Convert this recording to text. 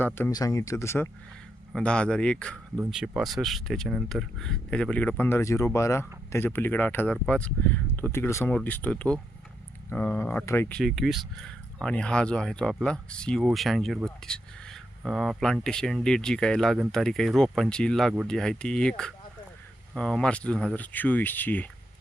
आता मी सांगितलं तसं 10001 265, त्याच्यानंतर त्याच्या पलीकडे 15012, त्याच्या पलीकडे 8005, तो तिकडं समोर दिसतोय तो 18121 आणि हा जो आहे तो आपला CO 8632. Plantation date जी काय, लागण तारीख आहे, रोपांची लागवड जी आहे ती 1 मार्च 2024ची आहे.